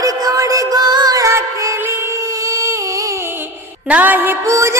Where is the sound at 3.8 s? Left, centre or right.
Right.